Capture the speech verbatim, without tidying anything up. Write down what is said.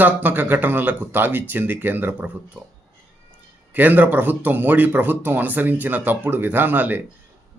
హింసాత్మక ఘటనలకు తావిచ్చింది కేంద్ర ప్రభుత్వం. కేంద్ర ప్రభుత్వం, మోడీ ప్రభుత్వం అనుసరించిన తప్పుడు విధానాలే.